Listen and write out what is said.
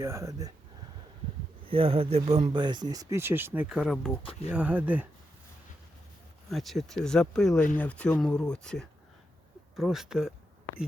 Ягоди. Ягоди бомбезні, спичечный коробок. Ягоди. Значить, запилення в цьому році просто.